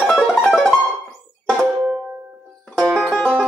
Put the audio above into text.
(no speech)